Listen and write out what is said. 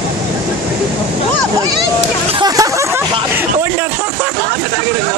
वो डरा।